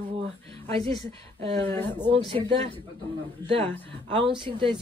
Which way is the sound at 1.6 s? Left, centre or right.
Centre.